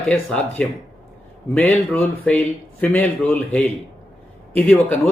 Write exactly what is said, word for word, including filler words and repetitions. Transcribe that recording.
సాధ్యం. Male rule fail, female rule hail. ఇది ఒక.